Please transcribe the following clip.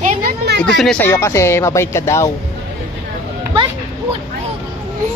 Eh, ba't Eh, gusto niya sa'yo kasi mabait ka daw. Ba't?